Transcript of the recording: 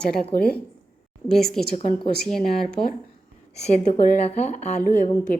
করে বেশ কিছুক্ষণ কষিয়ে নেওয়ার পর সেদ্ধ করে রাখা আলু এবং পেঁপে।